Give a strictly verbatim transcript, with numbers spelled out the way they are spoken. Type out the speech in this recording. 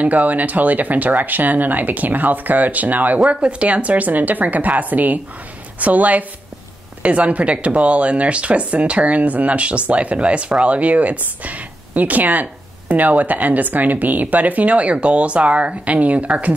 Go in a totally different direction, and I became a health coach, and now I work with dancers in a different capacity. So life is unpredictable and there's twists and turns, and that's just life advice for all of you. It's, you can't know what the end is going to be, but if you know what your goals are and you are